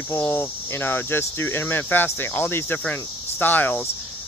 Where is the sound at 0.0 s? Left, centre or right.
Left.